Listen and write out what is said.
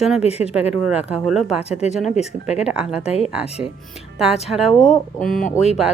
জন্য বিস্কিট প্যাকেটগুলো রাখা হলো, বাচ্চাদের জন্য বিস্কিট প্যাকেট আলাদাই আসে। তাছাড়াও ওই।